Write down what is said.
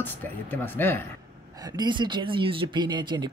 つって言ってますね。Researchers used peanuts and